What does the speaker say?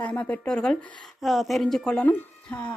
பெற்றோர்கள் தெரிஞ்சு கொள்ளணும்.